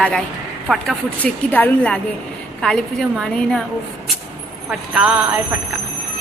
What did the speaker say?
লাগায়, ফটকা ফুটছে, কি দারুণ লাগে। কালী পুজো মানেই না উফ, ফটকা আর ফটকা।